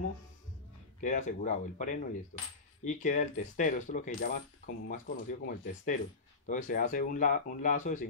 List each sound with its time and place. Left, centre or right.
1.0 s speech: left